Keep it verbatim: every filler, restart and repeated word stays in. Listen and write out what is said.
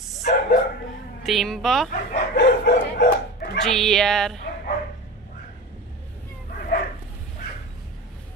Timbo, G R.